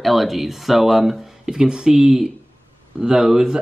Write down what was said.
Elegies. So if you can see those.